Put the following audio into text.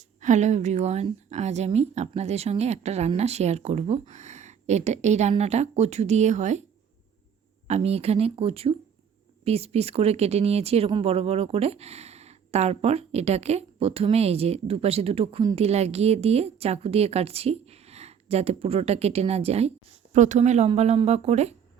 Hello everyone, আজ আমি আপনাদের সঙ্গে একটা রান্না শেয়ার করব। এই রান্নাটা কচু দিয়ে হয়। আমি এখানে কচু পিস পিস করে কেটে নিয়েছি, এরকম বড় বড় করে। তারপর এটাকে প্রথমে এই যে দুপাশে দুটো খুন্তি লাগিয়ে দিয়ে চাকু দিয়ে কাটছি, যাতে পুরোটা কেটে না যায়। প্রথমে লম্বা লম্বা করে।